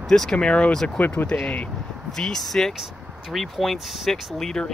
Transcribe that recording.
This Camaro is equipped with a V6 3.6 liter